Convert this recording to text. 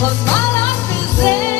'Cause my life is.